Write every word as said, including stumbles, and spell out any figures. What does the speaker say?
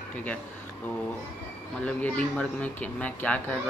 ठीक है। तो मतलब ये दिन भर में मैं क्या कर रहा।